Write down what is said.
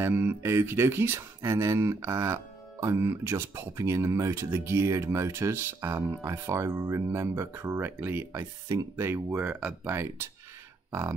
Okie dokies. And then I'm just popping in the motor, the geared motors. If I remember correctly, I think they were about